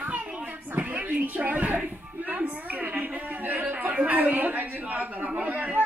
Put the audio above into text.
That's good. I hope you feel better.